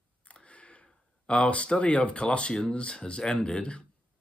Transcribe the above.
Our study of Colossians has ended.